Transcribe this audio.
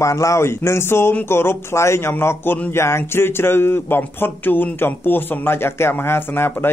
បានឡើយ និងសូមគោរពថ្លែងអំណរគុណយ៉ាងជ្រាលជ្រៅបំផុតជូនចំពោះសម្ដេចអគ្គមហាសេនាបតី។